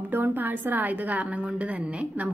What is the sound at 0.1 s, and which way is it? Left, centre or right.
A woman's voice, right.